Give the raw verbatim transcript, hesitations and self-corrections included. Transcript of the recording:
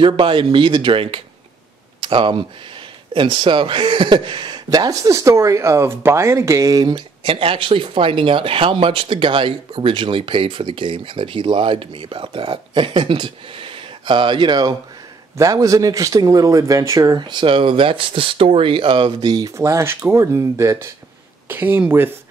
You're buying me the drink. Um, and so that's the story of buying a game and actually finding out how much the guy originally paid for the game and that he lied to me about that. And, uh, you know, that was an interesting little adventure. So that's the story of the Flash Gordon that came with.